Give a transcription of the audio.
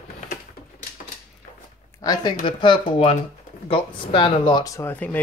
I think the purple one got span a lot, so I think maybe.